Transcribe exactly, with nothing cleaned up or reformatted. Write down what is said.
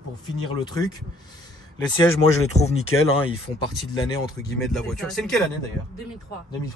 Pour finir le truc. Les sièges, moi je les trouve nickel, hein, ils font partie de l'année entre guillemets de la voiture. C'est une quelle année d'ailleurs? deux mille trois. deux mille trois.